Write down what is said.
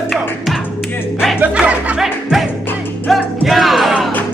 Let's go. Let's go. Hey, hey. Yeah.